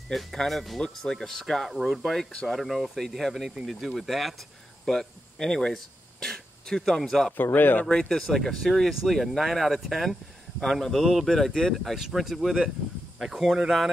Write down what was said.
It kind of looks like a Scott road bike, so I don't know if they have anything to do with that. But anyways, 2 thumbs up. For real. I'm going to rate this like a seriously a 9 out of 10. On the little bit I did, I sprinted with it, I cornered on